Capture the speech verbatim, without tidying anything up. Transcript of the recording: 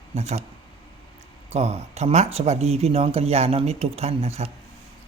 นะครับ ก็ธรรมะสวัสดีพี่น้องกัลยาณมิตรทุกท่านนะครับ